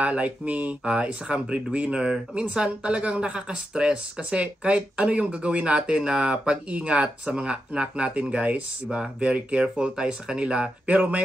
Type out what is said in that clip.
Like me, isa kang breadwinner. Minsan talagang nakaka-stress kasi kahit ano yung gagawin natin na pag-ingat sa mga anak natin, guys, diba? Very careful tayo sa kanila. Pero may